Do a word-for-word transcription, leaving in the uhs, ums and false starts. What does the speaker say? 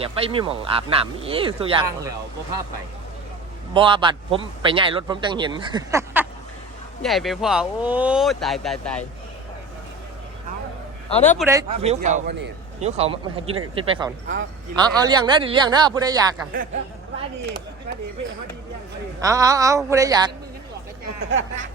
ไปมีหม่องอาบน้ำมีสุอย่าง แล้วบ่พาไป บอบัตรผมไปใหญ่รถผมจังเห็น ใหญ่ไปพ่อโอ้ยตายตายตายเอาเด้อผู้ใดหิวเขาว หิวเขาวมาหากินกินไปเขา เอาเอาเลี้ยงเด้อดิเลี้ยงเด้อผู้ใดอยากอ่ะ มาดีมาดีพี่มาดีเลี้ยง เอาเอาเอาผู้ใดอยาก